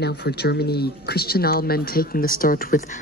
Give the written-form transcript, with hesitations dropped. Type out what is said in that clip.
Now for Germany, Christian Ahlmann taking the start with